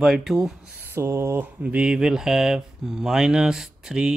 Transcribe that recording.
By 2, so we will have minus 3.